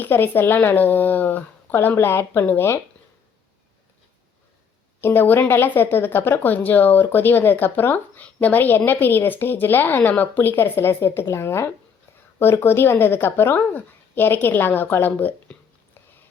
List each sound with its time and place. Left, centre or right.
0.0 s a woman's voice: left
4.9 s a woman's voice: left